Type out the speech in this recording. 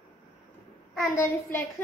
And the reflection.